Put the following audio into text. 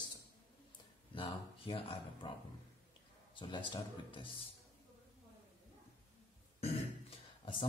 Now here I have a problem. So let's start with this. A sum